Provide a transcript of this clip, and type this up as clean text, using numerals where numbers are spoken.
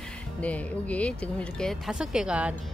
네, 여기 지금 이렇게 5개가.